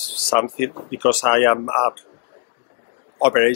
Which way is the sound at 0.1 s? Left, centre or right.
Right.